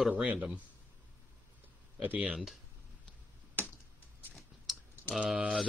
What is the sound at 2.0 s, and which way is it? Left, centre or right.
Speech, centre.